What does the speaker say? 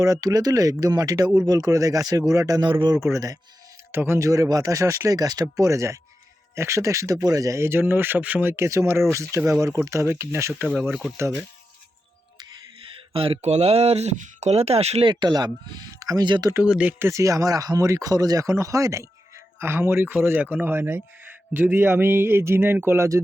ওরা তুলে তুলে একদম মাটিটা উর্বর করে দেয়, গাছের গোড়াটা নড়বড় করে দেয়। তখন জোরে বাতাস আসলে গাছটা পড়ে যায়, একসাথে একসাথে পড়ে যায়। এই জন্য সবসময় কেঁচো মারার ওষুধটা ব্যবহার করতে হবে, কীটনাশকটা ব্যবহার করতে হবে। আর কলাতে আসলে একটা লাভ, আমি যতটুকু দেখতেছি আমার আহামরি খরচ এখনও হয় নাই, আহামরি খরচ এখনও হয় নাই। যদি আমি এই G9 কলা যদি